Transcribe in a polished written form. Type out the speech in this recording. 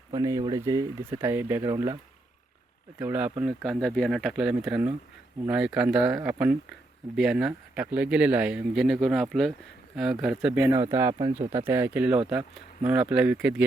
पण एवढे जे दिसत आहे बॅकग्राऊंडला, तेवढं आपण कांदा बियाणं टाकलेलं आहे मित्रांनो. उन्हाळी कांदा आपण बियाणं टाकलं गेलेलं आहे, जेणेकरून आपलं घरचं बियाणं होता, आपण स्वतः तयार केलेला होता, म्हणून आपल्याला विकत घे.